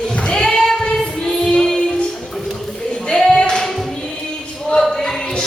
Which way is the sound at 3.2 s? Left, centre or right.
Centre.